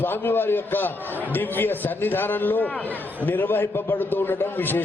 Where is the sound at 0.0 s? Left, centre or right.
Left.